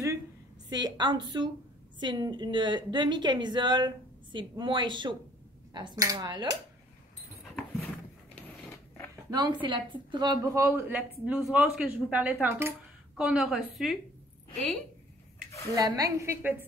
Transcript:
C'est en dessous, c'est une demi-camisole, c'est moins chaud à ce moment-là. Donc, c'est la petite robe rose, la petite blouse rose que je vous parlais tantôt qu'on a reçue. Et la magnifique petite